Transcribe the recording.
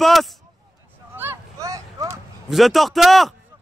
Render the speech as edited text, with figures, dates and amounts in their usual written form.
passe. Vous êtes en retard.